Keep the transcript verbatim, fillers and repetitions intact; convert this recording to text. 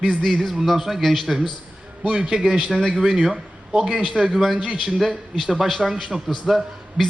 Biz değiliz, bundan sonra gençlerimiz. Bu ülke gençlerine güveniyor. O gençlere güvenci içinde işte başlangıç noktası da bizim.